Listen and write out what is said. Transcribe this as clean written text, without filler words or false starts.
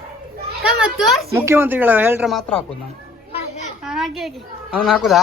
ಮುಖ್ಯಮಂತ್ರಿಗಳ ಹೇಳ್ರೆ ಮಾತ್ರ ಹಾಕುದು ನಾನು. ಹಾಗೆ. ಅವನು ಹಾಕುದಾ?